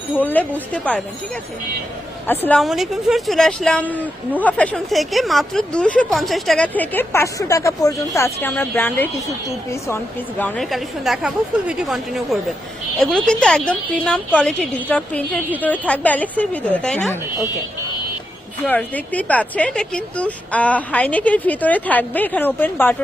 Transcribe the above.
ধরলে বুঝতে পারবেন, ঠিক আছে? আসসালামু আলাইকুম স্যার, চলে আসলাম নুহা ফ্যাশন থেকে। মাত্র 250 টাকা থেকে 500 টাকা পর্যন্ত আজকে আমরা ব্র্যান্ডের কিছু two piece, one piece গাউনের collection দেখাবো। Full video continue করবেন। এগুলো কিন্তু একদম premium quality digital প্রিন্টের ভিতরে থাকবে, অ্যালেক্সের ভিতরে, তাই না? ওকে ভিউয়ার্স, দেখতেই পাচ্ছেন এটা কিন্তু হাইনেকের ভিতরে থাকবে। এখানে ওপেন বাটন।